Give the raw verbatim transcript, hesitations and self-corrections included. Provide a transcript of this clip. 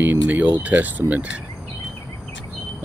The Old Testament.